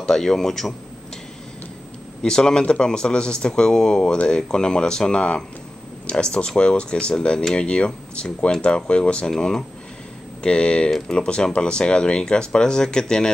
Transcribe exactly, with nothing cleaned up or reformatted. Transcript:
Batalló mucho. Y solamente para mostrarles este juego de conmemoración a, a estos juegos, que es el de Neo Geo, cincuenta juegos en uno, que lo pusieron para la Sega Dreamcast. Parece que tiene.